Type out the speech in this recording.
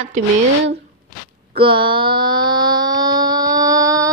Have to move. Go.